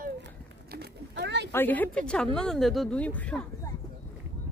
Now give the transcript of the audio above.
아, 이게 햇빛이 안 나는데도 눈이 부셔.